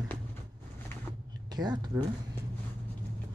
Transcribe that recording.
Catheter.